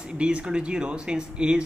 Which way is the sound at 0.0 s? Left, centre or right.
Centre.